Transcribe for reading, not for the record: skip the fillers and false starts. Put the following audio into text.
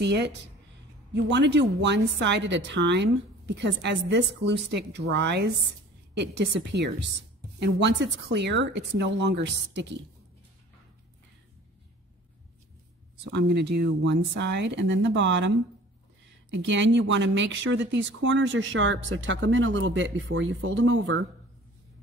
See it? You want to do one side at a time because as this glue stick dries, it disappears. And once it's clear, it's no longer sticky. So I'm going to do one side and then the bottom. Again, you want to make sure that these corners are sharp, so tuck them in a little bit before you fold them over.